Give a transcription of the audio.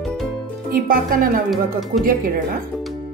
ಈ ಪಾಕನ ನಾವಿವಾಗ ಕುದಿಯೋಕ್ಕಿಡೋಣ.